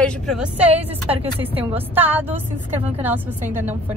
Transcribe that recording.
Beijo pra vocês, espero que vocês tenham gostado. Se inscreva no canal se você ainda não for.